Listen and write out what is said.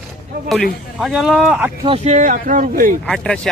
माऊली. हा गेला 1811 रुपये. 1800.